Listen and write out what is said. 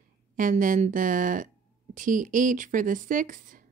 And then the TH for the sixth.